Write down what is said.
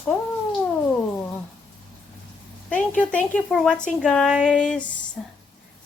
Oh. Thank you for watching, guys.